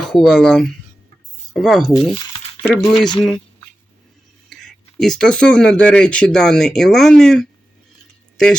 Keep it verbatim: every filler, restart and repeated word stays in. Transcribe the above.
Рахувала вагу приблизну. І стосовно, до речі, Дани і Лани, теж.